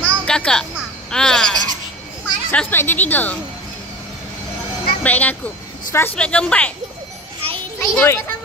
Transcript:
Kakak. Ah. Suspek ketiga. Baik dengan aku. Suspek keempat. Oi.